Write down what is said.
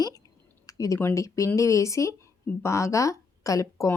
ఇదిగోండి, పిండి వేసి బాగా కలుపుకోవాలి.